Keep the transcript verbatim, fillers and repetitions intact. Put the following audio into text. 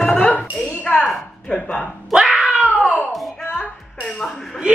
A가 별밤. Wow! B가 별밤.